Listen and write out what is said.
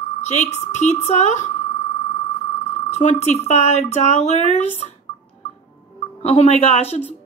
Jake's Pizza, $25. Oh my gosh, it's